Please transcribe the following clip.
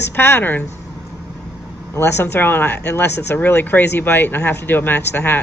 Pattern. Unless it's a really crazy bite and I have to do a match the hat.